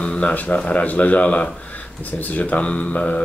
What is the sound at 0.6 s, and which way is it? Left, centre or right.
Speech, left.